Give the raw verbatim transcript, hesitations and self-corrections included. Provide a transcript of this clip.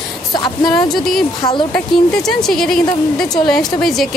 So আপনারা যদি ভালোটা কিনতে চান সেক্ষেত্রে কিন্তু আপনাদের চলে আসতে হবে জেকে।